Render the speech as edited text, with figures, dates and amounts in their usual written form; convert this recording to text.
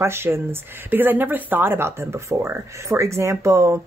Questions because I'd never thought about them before. For example,